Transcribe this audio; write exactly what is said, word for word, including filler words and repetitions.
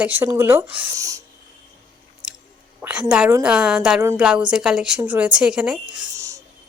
কালেকশনগুলো দারুণ দারুণ ব্লাউজের কালেকশন রয়েছে এখানে।